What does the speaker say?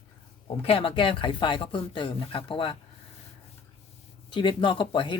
ผมแค่มาแก้ไขไฟล์เขาเพิ่มเติมนะครับ เพราะว่าที่เว็บนอกเขาปล่อยให้